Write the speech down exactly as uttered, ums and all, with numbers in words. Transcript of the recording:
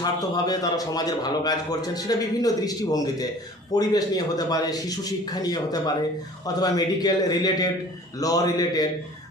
স্বার্থভাবে তারা সমাজের ভালো কাজ করছেন, সেটা বিভিন্ন দৃষ্টিভঙ্গিতে, পরিবেশ নিয়ে হতে পারে, শিশু শিক্ষা নিয়ে হতে পারে, অথবা মেডিকেল রিলেটেড, ল রিলেটেড।